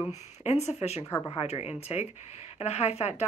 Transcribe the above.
Insufficient carbohydrate intake and a high-fat diet.